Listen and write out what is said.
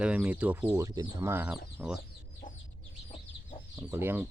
แล้วไม่มีตัวผู้ที่เป็นพม่าครับ ผมก็เลี้ยง